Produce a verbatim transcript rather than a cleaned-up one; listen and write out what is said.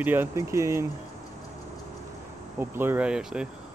D, I'm thinking, or Blu-ray actually.